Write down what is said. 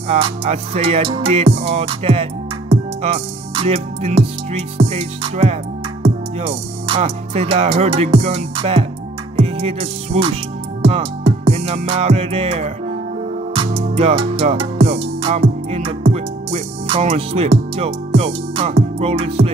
I say I did all that. Lived in the streets, stay strapped. Yo, I said I heard the gun bat and hit a swoosh, and I'm out of there. Yo, yo, yo, I'm in the whip, foreign slip. Yo, yo, rolling slip.